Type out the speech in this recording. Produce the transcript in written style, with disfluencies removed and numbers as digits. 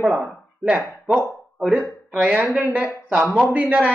ആണ്, അല്ലെ? അപ്പോ ഒരു ട്രയാങ്കിളിന്റെ some of the inner